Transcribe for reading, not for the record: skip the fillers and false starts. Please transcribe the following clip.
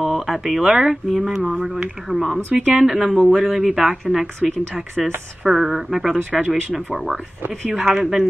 At Baylor. Me and my mom are going for her mom's weekend, and then we'll literally be back the next week in Texas for my brother's graduation in Fort Worth. If you haven't been